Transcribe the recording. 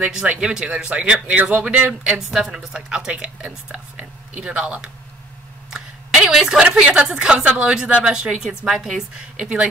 They just like give it to you. They're just like, here's what we did and stuff, and I'm just like, I'll take it and stuff and eat it all up. Anyways, go ahead and put your thoughts in the comments down below. Do that about Stray Kids, My Pace. If you like